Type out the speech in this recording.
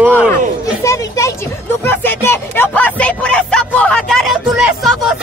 Porra, que cê não entende? No proceder, eu passei por essa porra, garanto, não é só você.